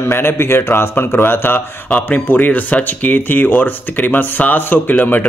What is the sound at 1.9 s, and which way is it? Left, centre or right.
A man's voice, left.